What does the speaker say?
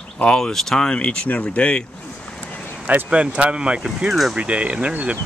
All this time, each and every day. I spend time on my computer every day, and there is a